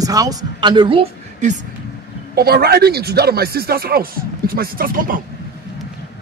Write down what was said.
House, and the roof is overriding into that of my sister's house, into my sister's compound.